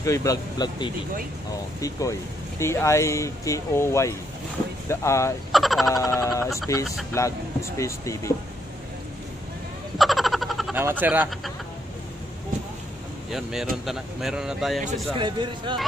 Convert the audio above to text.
Tikoy Vlog TV. Tikoy? Oh, Tikoy. Tikoy. Space Vlog Space TV. Salamat sir ah. Yun, meron na tayong isa.